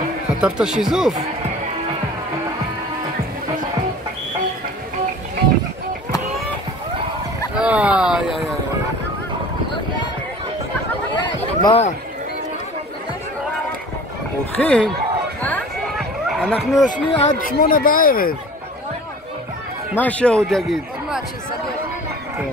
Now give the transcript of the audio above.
חטפת שיזוף. איי, איי, איי. מה? הולכים? אנחנו יושבים עד 8 בערב. מה שעוד יגיד? עוד מעט שיסגר.